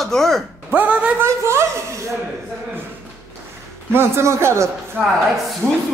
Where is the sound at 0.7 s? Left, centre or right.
Centre.